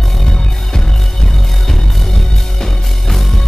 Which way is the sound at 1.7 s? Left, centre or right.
Centre.